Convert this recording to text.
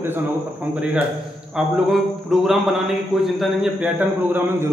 Operation perform करेगा। आप लोगों को प्रोग्राम बनाने की कोई चिंता नहीं है, पैटर्न प्रोग्रामिंग।